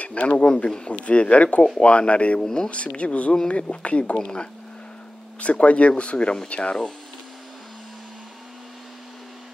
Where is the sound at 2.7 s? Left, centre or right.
Left.